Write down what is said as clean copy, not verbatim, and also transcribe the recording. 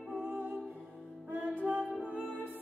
And have mercy.